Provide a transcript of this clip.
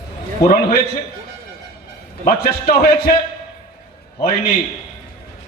পূরণ হয়েছে বা চেষ্টা হয়েছে? হয়নি।